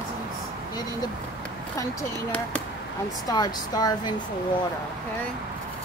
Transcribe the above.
Get in the container and start starving for water, okay?